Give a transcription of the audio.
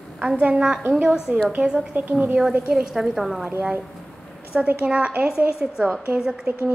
安全な飲料水を継続的に利用できる人々の割合、基礎的な衛生施設を継続的に。